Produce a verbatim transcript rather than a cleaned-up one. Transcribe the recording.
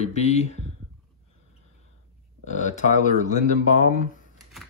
B, uh, Tyler Lindenbaum.